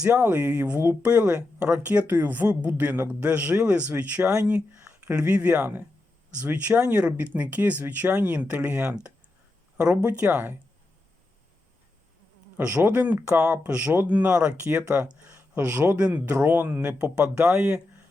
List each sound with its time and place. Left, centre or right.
0.2 s speech: centre
12.7 s speech: right
17.5 s speech: right